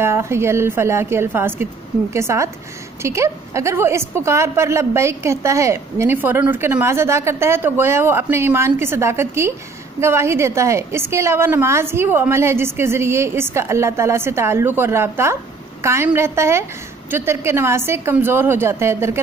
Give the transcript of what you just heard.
हय्या अल फलाह के अल्फाज के साथ, ठीक है। अगर वो इस पुकार पर लब्बैक कहता है, यानी फ़ौरन उठ के नमाज अदा करता है, तो गोया वो अपने ईमान की सदाकत की गवाही देता है। इसके अलावा नमाज ही वो अमल है जिसके ज़रिए इसका अल्लाह ताला से ताल्लुक़ और राब्ता कायम रहता है, जो तर्क नमाज से कमज़ोर हो जाता है। तर्क।